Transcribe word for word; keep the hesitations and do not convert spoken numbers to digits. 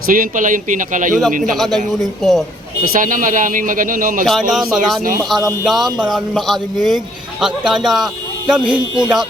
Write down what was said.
So yun pala yung Yun ang pinakalayunin talaga. pinakalayunin ko. So sana maraming magano no, Sana maraming mag-sponsors no. makaramdam, maraming makarinig, at sana damhin po natin.